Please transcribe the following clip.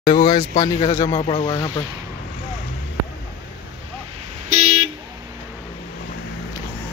देखो गाइस पानी कैसा जमा पड़ा हुआ है यहाँ पर।